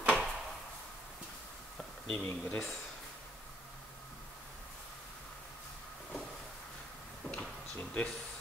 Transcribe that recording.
リビングです。キッチンです。